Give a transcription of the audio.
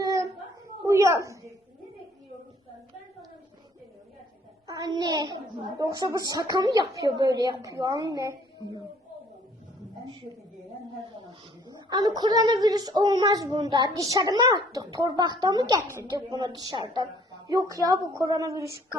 Uyan. Anne, yoksa bu şaka mı yapıyor, böyle yapıyor anne? Anne, koronavirüs olmaz bunda. Dışarı mı attık? Torbakta mı getirdik bunu dışarıdan? Yok ya, bu koronavirüs.